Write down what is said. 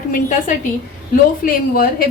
मिनिटासाठी लो फ्लेमवर हे.